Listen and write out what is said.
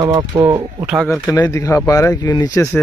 हम आपको उठा करके नहीं दिखा पा रहे क्योंकि नीचे से।